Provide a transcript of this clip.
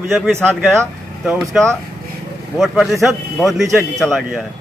BJP के साथ गया तो उसका वोट प्रतिशत बहुत नीचे चला गया है।